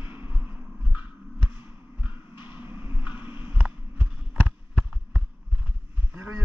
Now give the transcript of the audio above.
Yellow.